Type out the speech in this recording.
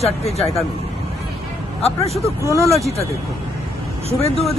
চারটে জায়গা মিলে। আপনারা শুধু ক্রোনোলজিটা দেখুন। শুভেন্দু।